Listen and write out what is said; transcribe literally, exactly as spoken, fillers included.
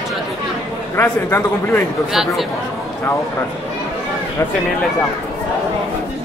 A tutti. Grazie, intanto complimenti per questo primo posto. Ciao, grazie. Grazie mille, ciao.